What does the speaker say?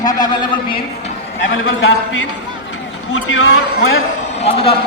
Have available bins, available dustbins. Put your waste on the dustbin.